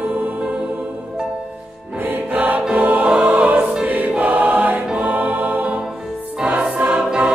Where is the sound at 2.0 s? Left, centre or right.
Right.